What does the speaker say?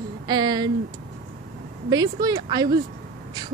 And basically, I was